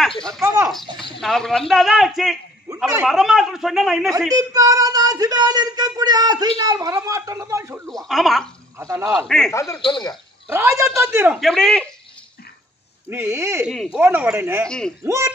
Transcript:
நான் அவர் வந்தாதான் ஆச்சு. அவர் வரமாட்டேன்னு சொன்னா நான் என்ன செய்ய? கண்டிப்பாக இருக்கக்கூடிய ஆசையினால் வரமாட்டேன்னு தான் சொல்லுவான். ஆமா. அதனால் சொல்லுங்க ராஜதந்திரம் எப்படி? நீ போன உடனே.